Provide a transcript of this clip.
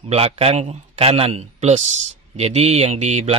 Belakang kanan plus. Jadi yang di belakang.